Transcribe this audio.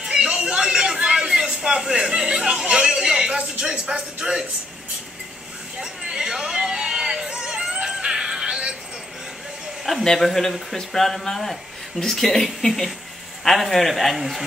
No wonder the vibes was popping. Yo, yo, yo, pass the drinks, pass the drinks. Yo. Let's go. I've never heard of a Chris Brown in my life. I'm just kidding. I haven't heard of Agnes.